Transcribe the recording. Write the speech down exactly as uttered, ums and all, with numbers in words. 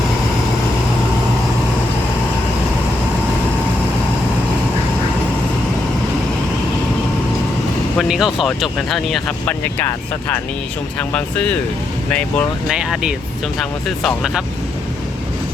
วันนี้ก็ขอจบกันเท่านี้นะครับ บรรยากาศสถานีชุมทางบางซื่อในโบในอดีตชุมทางบางซื่อสองนะครับ